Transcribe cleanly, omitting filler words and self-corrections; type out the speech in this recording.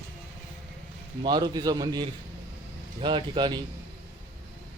मारुतीचं मंदिर ह्या ठिकाणी.